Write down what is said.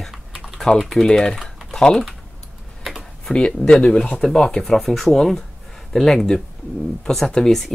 kalkuler tall. Fordi det du vil ha tilbake fra funksjonen, det legger du på sett og vis.